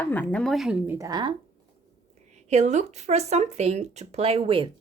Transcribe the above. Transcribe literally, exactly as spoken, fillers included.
맞는 모양입니다. He looked for something to play with.